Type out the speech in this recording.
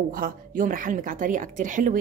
اليوم رح أعلمك على طريقة كتير حلوة.